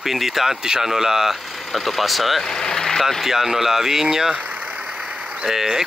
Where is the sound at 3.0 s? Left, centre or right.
Centre.